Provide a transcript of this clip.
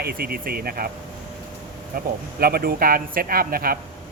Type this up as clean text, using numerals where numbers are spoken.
AC DC นะครับ ครับผมเรามาดูการ setup นะครับ